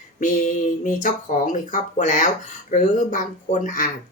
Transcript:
มีเจ้าของมีครอบครัวแล้ว หรือบางคนอาจ